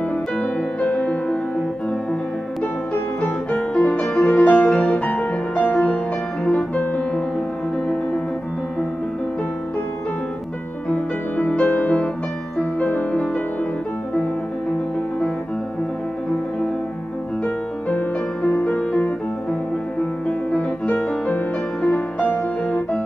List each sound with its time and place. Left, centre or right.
0.1 s music: left
3.2 s music: left
10.9 s music: left
17.8 s music: left
20.5 s music: left